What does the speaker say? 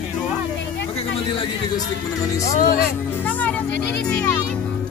Oke, kembali lagi di Gustik menemani suasana. Jadi di sini.